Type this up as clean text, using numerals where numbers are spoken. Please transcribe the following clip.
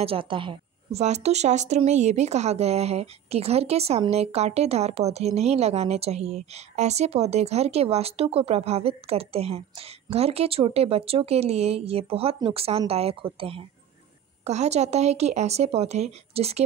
जाता है। वास्तुशास्त्र में ये भी कहा गया है कि घर के सामने कांटेदार पौधे नहीं लगाने चाहिए। ऐसे पौधे घर के वास्तु को प्रभावित करते हैं। घर के छोटे बच्चों के लिए ये बहुत नुकसानदायक होते हैं। कहा जाता है कि ऐसे पौधे जिसके।